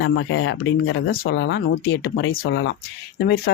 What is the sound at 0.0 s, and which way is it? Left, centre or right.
Speech, left.